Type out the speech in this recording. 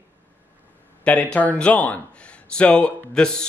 that it turns on. So the